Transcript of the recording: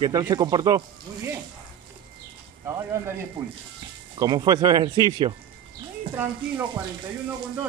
¿Qué tal se comportó? Muy bien. Caballo anda 10 puntos. ¿Cómo fue su ejercicio? Muy tranquilo, 41,2.